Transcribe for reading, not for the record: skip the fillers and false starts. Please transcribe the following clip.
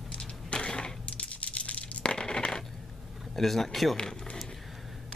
It does not kill him.